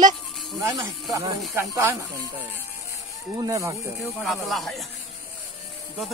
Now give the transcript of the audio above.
नहीं नहीं, कंटा है ना, वो नहीं भागते, कातला है।